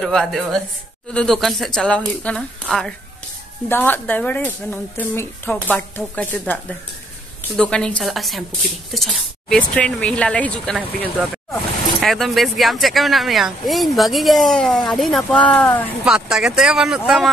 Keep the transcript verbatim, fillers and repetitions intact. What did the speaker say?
बादे बस तो दुकान से चलाव हुयुग कना और दाग दाय बड़े नोनते मिद ठोप बार ठोप काते दाग दाय। तो दुकान चला शैम्पू किरिंग। तो चलो बेस्ट फ्रेंड मिहिला ले हिजुग कना हैप्पी ᱧᱩ ᱟᱯᱮ। एकदम बेस गे। आम चेक मेना मिया? ᱤᱧ ᱵᱷᱟᱜᱤ ᱜᱮ, ᱟᱹᱰᱤ ᱱᱟᱯᱟᱭ। पात्ता गते बानुक तमा।